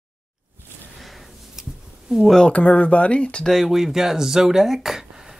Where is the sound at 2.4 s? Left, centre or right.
Left.